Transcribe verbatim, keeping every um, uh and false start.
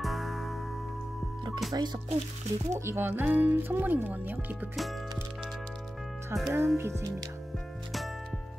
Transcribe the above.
이렇게 써있었고, 그리고 이거는 선물인 것 같네요. Gift. 작은 비즈입니다.